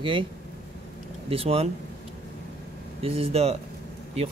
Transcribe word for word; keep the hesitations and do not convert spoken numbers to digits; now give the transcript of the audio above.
Okay, this one, this is the, you